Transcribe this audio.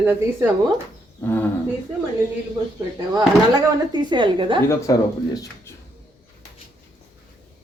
నిన్న తీసాము, తీసి మళ్ళీ నీళ్ళు పోసి పెట్టాము. నల్లగా ఉన్న తీసేయాలి కదా. ఇది ఒకసారి ఓపెన్ చేసి చూపించు.